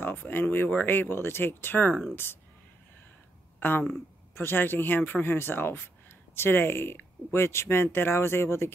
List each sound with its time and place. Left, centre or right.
0.0 s speech: left
3.5 s speech: left